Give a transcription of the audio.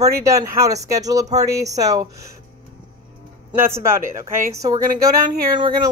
Already done how to schedule a party, so that's about it, okay? So we're going to go down here and we're going to